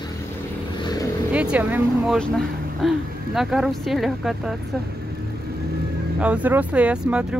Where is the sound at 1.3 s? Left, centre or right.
Centre.